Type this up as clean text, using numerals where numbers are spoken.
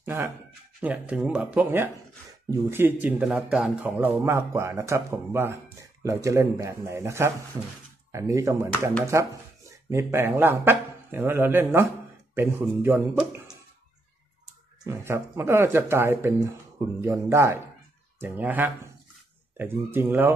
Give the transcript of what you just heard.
นะฮะเนี่ยถึงแบบพวกเนี้ยอยู่ที่จินตนาการของเรามากกว่านะครับผมว่าเราจะเล่นแบบไหนนะครับ อันนี้ก็เหมือนกันนะครับ นี่แปลงร่างปั๊บเดี๋ยวเราเล่นเนาะเป็นหุ่นยนต์ปุ๊บ นะครับมันก็จะกลายเป็นหุ่นยนต์ได้ อย่างเงี้ยฮะ แต่จริงๆแล้ว